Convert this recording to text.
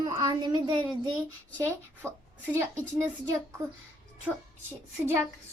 Annemi dediği şey sıcak, içinde sıcak, çok sıcak.